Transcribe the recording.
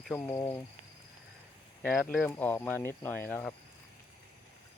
ชั่วโมง แก๊สเริ่มออกมานิดหน่อยแล้วครับ